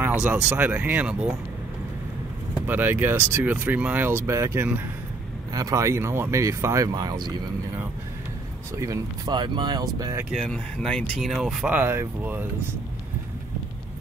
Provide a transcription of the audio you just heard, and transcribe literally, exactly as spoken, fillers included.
Miles outside of Hannibal, but I guess two or three miles back in, I probably, you know what, maybe five miles even, you know. So even five miles back in nineteen oh five was